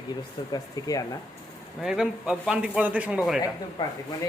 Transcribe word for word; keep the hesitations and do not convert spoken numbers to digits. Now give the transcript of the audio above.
গৃহস্থর কাছ থেকে আনা। মানে একদম প্রান্তিক পর্যায় থেকে সংগ্রহ করে এটা। একদম পারফেক্ট, মানে।